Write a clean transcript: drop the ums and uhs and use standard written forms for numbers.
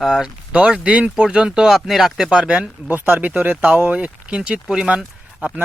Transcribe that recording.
10 দিন পর্যন্ত আপনি রাখতে পারবেন বস্তার ভিতরে, তাও কিঞ্চিত পরিমাণ আপনার।